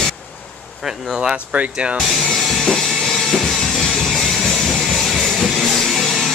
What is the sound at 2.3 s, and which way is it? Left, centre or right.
Drum kit, centre.